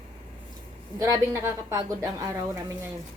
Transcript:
Grabing nakakapagod ang araw namin ngayon.